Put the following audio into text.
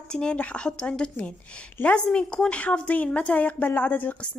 2 رح أحط عنده 2. لازم نكون حافظين متى يقبل العدد القسمة.